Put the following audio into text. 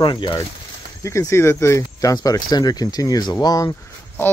Front yard. You can see that the downspout extender continues along all